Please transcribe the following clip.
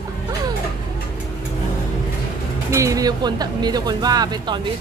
มีแต่คนว่าไปตอนไป